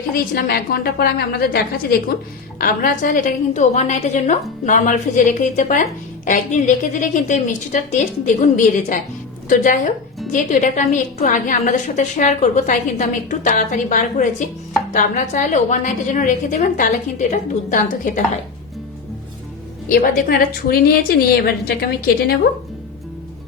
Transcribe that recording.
রেখে দিয়েছিলাম, 1 ঘন্টা পর আমি আপনাদের দেখাচ্ছি। দেখুন, আপনারা চাইলে এটাকে কিন্তু ওভারনাইটের জন্য নর্মাল ফ্রিজে রেখে দিতে পারেন। একদিন রেখে দিলে কিন্তু এই মিষ্টিটার টেস্ট দ্বিগুণ বেড়ে যায়। তো যাই হোক, যেহেতু এটাকে আমি একটু আগে আপনাদের সাথে শেয়ার করব, তাই কিন্তু আমি একটু তাড়াতাড়ি বার করেছি। তো আপনারা চাইলে ওভারনাইটের জন্য রেখে দেবেন, তাহলে কিন্তু এটা দুর্দান্ত খেতে হয়। এবার দেখুন, একটা ছুরি নিয়েছি, নিয়ে এবার এটাকে আমি কেটে নেব।